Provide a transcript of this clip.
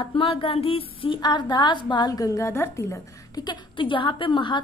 Mahatma Gandhi, CR Das, Bal Gangadhar Tilak. ठीक है, तो यहाँ पे।